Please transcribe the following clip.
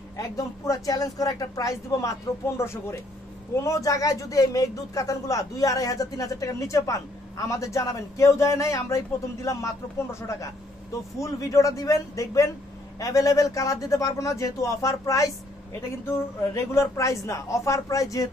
একদম পুরো চ্যালেঞ্জ করা একটা প্রাইস দিব মাত্র 1500 করে। কোনো জায়গায় যদি এই মেঘদূত কাতানগুলো 2-2.5 হাজার 3,000 টাকার নিচে পান আমাদের জানাবেন, কেউ দেয় নাই, আমরাই প্রথম দিলাম মাত্র 1500 টাকা। তো ফুল ভিডিওটা দিবেন, দেখবেন। অ্যাভেলেবেল কালার দিতে পারবো না যেহেতু অফার প্রাইস, এটা কিন্তু রেগুলার প্রাইস না, অফার প্রাইস যেহেতু।